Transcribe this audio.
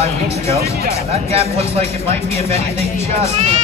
5 weeks ago. That gap looks like it might be, if anything, just